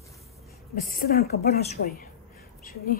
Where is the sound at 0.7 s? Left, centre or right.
Left.